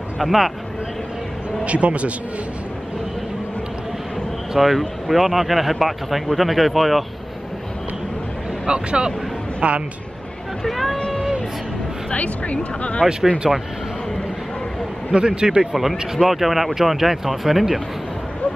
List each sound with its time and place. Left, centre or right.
0.2 s speech: centre
1.6 s a man's voice: right
4.6 s speech: centre
8.6 s speech: right
10.6 s speech: centre
12.2 s speech: left
13.4 s speech: centre
15.0 s speech: right
15.6 s speech: centre